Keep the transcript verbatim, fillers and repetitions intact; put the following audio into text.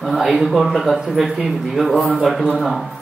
మనం ఐదు కోట్ల ఖర్చు పెట్టి దివ్యభవనం కట్టుకున్నాం.